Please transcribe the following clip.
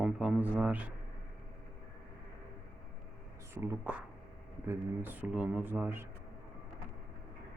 Pompamız var. Suluk dediğimiz suluğumuz var.